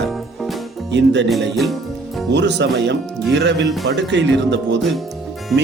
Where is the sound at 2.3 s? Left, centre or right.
Right.